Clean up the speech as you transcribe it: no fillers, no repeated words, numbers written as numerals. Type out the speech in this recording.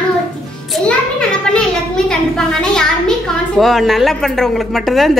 எல்லாருமே நல்லா பண்ணா எல்லாத்துக்குமே தந்துப்பாங்க. ஆனா யாருமே ஓ, நல்லா பண்றவங்களுக்கு மட்டும்தான்.